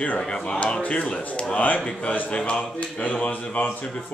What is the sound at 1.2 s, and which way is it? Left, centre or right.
Speech, left.